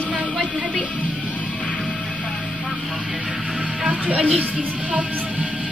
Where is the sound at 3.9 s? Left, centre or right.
Right.